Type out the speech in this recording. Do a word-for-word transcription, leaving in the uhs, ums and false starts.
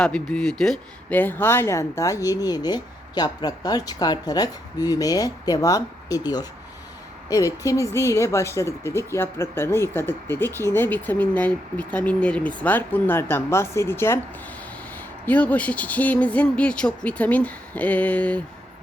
Bir büyüdü ve halen daha yeni yeni yapraklar çıkartarak büyümeye devam ediyor. Evet, temizliğiyle başladık dedik. Yapraklarını yıkadık dedik. Yine vitaminler, vitaminlerimiz var. Bunlardan bahsedeceğim. Yılbaşı çiçeğimizin birçok vitamin e,